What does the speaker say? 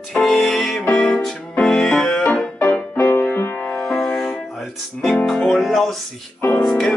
Tee mit mir. Als Nikolaus sich aufgemacht.